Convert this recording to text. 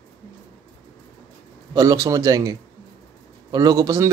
और लोग समझ जाएंगे और लोगों को पसंद भी।